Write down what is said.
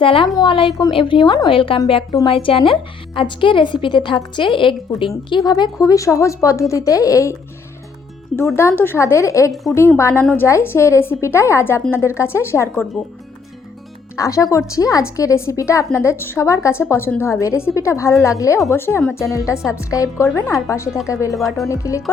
আসসালামু আলাইকুম everyone, welcome back to my channel. আজকের রেসিপিতে থাকছে এগ পুডিং। কিভাবে খুবই সহজ পদ্ধতিতে এই দুর্দান্ত স্বাদের এগ পুডিং বানানো যায় সেই রেসিপিটাই আজ আপনাদের কাছে শেয়ার করব। আশা করছি আজকের রেসিপিটা আপনাদের সবার কাছে পছন্দ হবে। রেসিপিটা ভালো লাগলে অবশ্যই আমার চ্যানেলটা সাবস্ক্রাইব করবেন আর পাশে থাকা বেল বাটনে ক্লিক।